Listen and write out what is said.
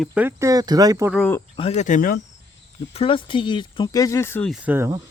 뺄 때 드라이버를 하게 되면 플라스틱이 좀 깨질 수 있어요.